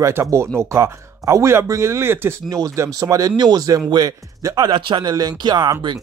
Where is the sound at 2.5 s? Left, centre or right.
Right.